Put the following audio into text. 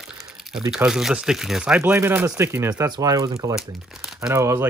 Because of the stickiness. I blame it on the stickiness. That's why I wasn't collecting. I know, I was like,